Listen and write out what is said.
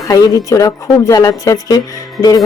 খাইয়ে দিচ্ছি, ওরা খুব জ্বালাচ্ছে আজকে। 1.5।